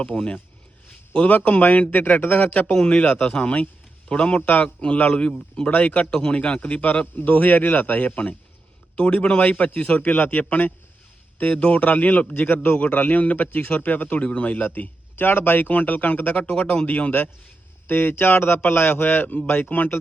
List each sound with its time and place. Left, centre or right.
0.1 s speech: centre
1.3 s a man's voice: left
2.7 s speech: left
4.4 s a man's voice: left
7.3 s a man's voice: left
9.4 s a man's voice: left
11.3 s a man's voice: left
12.3 s a man's voice: left
14.2 s speech: left
14.6 s a man's voice: left
19.7 s a man's voice: left